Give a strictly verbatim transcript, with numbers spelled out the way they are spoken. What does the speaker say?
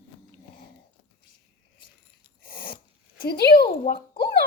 드디어 왔구나.